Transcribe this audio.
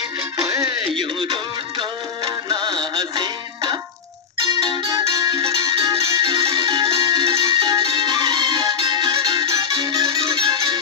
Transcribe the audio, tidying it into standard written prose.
ओए यूं रूठो ना हसीना।